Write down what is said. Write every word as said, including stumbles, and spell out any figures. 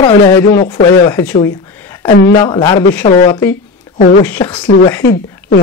على هذه ونوقفوا عليها واحد شوية، أن العربي الشرواطي هو الشخص الوحيد.